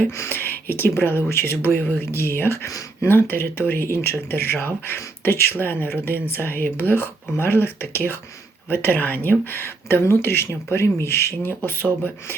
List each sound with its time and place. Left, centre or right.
0.1 s speech: left
0.3 s speech: left
2.6 s speech: left
3.1 s speech: left